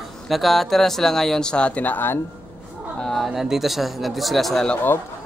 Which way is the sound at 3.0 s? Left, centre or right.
Centre.